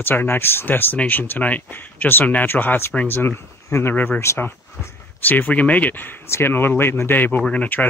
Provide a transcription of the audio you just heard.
That's our next destination tonight. Just some natural hot springs in the river. So see if we can make it. It's getting a little late in the day, but we're going to try.